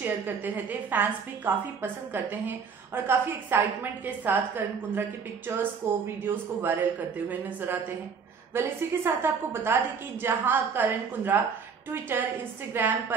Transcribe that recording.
Share करते रहते हैं। फैंस भी काफी पसंद करते हैं और काफी एक्साइटमेंट के साथ करण कुंद्रा की पिक्चर्स को, वीडियोस को वायरल करते हुए नजर आते हैं। वेल, इसी के साथ आपको बता दें कि जहां करण कुंद्रा ट्विटर, इंस्टाग्राम पर